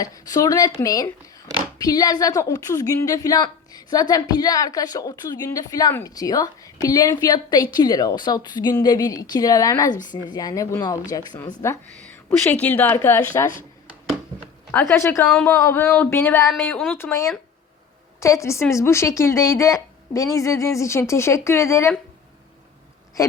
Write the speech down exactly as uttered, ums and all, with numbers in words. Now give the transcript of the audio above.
Sorun etmeyin. Piller zaten otuz günde filan, zaten piller arkadaşlar otuz günde filan bitiyor. Pillerin fiyatı da iki lira olsa otuz günde bir iki lira vermez misiniz yani, bunu alacaksınız da. Bu şekilde arkadaşlar. Arkadaşlar kanalıma abone olup beni beğenmeyi unutmayın. Tetris'imiz bu şekildeydi. Beni izlediğiniz için teşekkür ederim.